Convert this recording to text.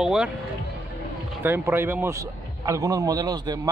Power. También por ahí vemos algunos modelos de